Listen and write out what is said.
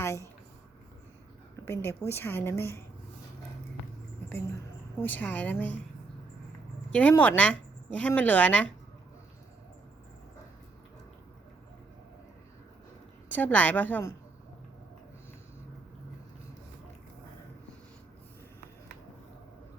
เป็นเด็กผู้ชายนะแม่ เป็นผู้ชายนะแม่ กินให้หมดนะ อย่าให้มันเหลือนะ ชอบหลายป่ะส้ม